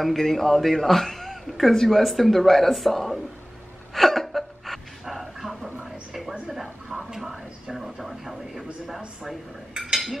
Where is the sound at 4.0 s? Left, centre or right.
Centre.